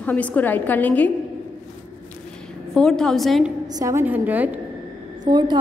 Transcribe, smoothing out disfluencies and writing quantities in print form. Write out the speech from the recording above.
हम इसको राइट कर लेंगे। 4700।